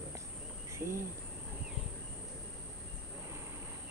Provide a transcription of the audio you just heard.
Sí.